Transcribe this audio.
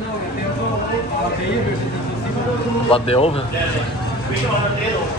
But they open.